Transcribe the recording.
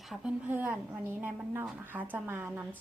ค่ะเพื่อนๆ วันนี้ในบ้านนอกนะคะ จะมานำ